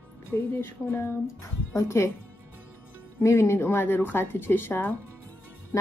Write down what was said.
Fade ش کنم. Okay، می‌بینید اومده رو خط چشم.